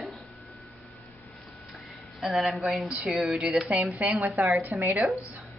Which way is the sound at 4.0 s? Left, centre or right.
Right.